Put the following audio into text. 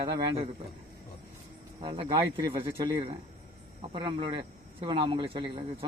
அதான் வேண்டது இப்போ. அதனால காயத்ரி ஃபஸ்ட்டு சொல்லிடுறேன், அப்புறம் நம்மளுடைய சிவநாமங்களை சொல்லிக்கலாம். இது.